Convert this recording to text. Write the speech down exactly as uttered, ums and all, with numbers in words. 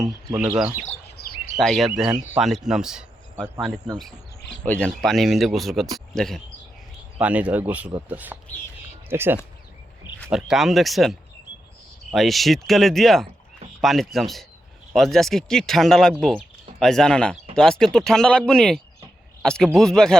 বন্ধুগণ, টাইগার দেখেন পানিতে নামছে, ওই পানিতে নামছে, ওই দেন পানি মিন্দে গোসল করতেছে, দেখেন পানি ওই গোসল করতেছে, দেখছেন? আর কাম দেখছেন? আর এই শীতকালে দিয়া পানিতে নামছে। আর যে আজকে কি ঠান্ডা লাগবো আর জানা না, তো আজকে তো ঠান্ডা লাগবো নি, আজকে বুঝবা খেলা।